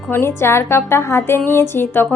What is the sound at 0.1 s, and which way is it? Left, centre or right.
A woman's voice, left.